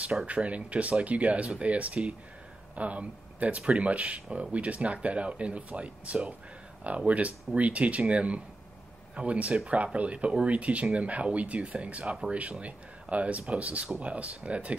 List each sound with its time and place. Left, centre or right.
0.3 s speech: right